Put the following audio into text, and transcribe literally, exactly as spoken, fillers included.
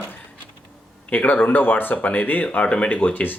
ఇక్కడ రెండో వాట్సాప్ అనేది ఆటోమేటిక్గా వచ్చేసింది.